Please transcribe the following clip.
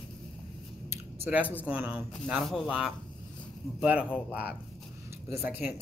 So that's what's going on. Not a whole lot, but a whole lot. Because I can't